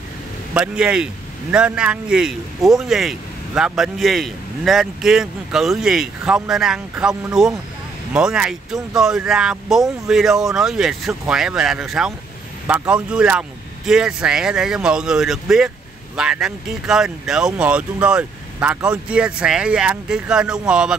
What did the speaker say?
Bệnh gì nên ăn gì, uống gì, và bệnh gì nên kiêng cữ gì, không nên ăn, không nên uống. Mỗi ngày chúng tôi ra 4 video nói về sức khỏe và đời sống. Bà con vui lòng chia sẻ để cho mọi người được biết và đăng ký kênh để ủng hộ chúng tôi. Bà con chia sẻ và đăng ký kênh ủng hộ bà.